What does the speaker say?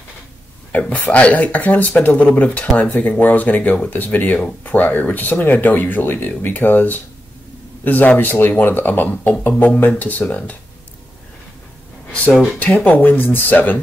I kind of spent a little bit of time thinking where I was going to go with this video prior, which is something I don't usually do, because this is obviously one of a momentous event. So, Tampa wins in 7.